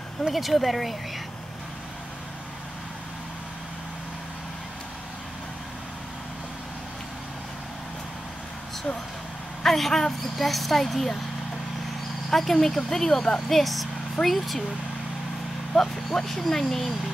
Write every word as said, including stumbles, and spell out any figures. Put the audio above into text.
Let me get to a better area. So, I have the best idea. I can make a video about this for YouTube. What, what should my name be?